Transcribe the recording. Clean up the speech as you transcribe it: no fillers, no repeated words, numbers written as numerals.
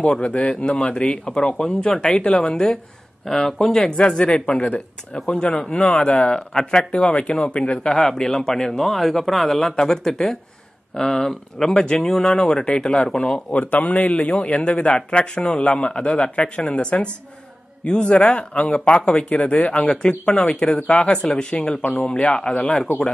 போடுறது இந்த மாதிரி. அப்புறம் கொஞ்சம் டைட்டிலை வந்து கொஞ்சம் எக்ஸாஜரேட் பண்ணுறது, கொஞ்சம் இன்னும் அதை அட்ராக்டிவாக வைக்கணும் அப்படின்றதுக்காக அப்படியெல்லாம் பண்ணியிருந்தோம். அதுக்கப்புறம் அதெல்லாம் தவிர்த்துட்டு ரொம்ப ஜென்யூனான ஒரு டைட்டிலாக இருக்கணும். ஒரு தம்ப்நெயில்லையும் எந்தவித அட்ராக்ஷனும் இல்லாமல், அதாவது attraction in the sense யூசரை அங்கே பார்க்க வைக்கிறது, அங்கே கிளிக் பண்ண வைக்கிறதுக்காக சில விஷயங்கள் பண்ணுவோம் இல்லையா, அதெல்லாம் இருக்கக்கூடாது.